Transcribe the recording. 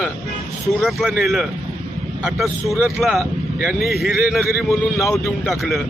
सुरतला नेलं. आता सुरतला यांनी हिरेनगरी म्हणून नाव देऊन टाकलं.